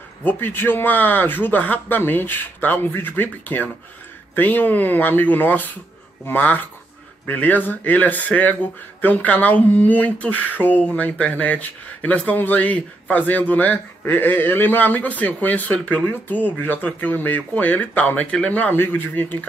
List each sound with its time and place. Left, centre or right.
0.2 s a man's voice: left